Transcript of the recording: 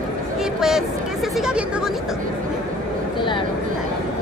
Y pues que se siga viendo bonito. Claro.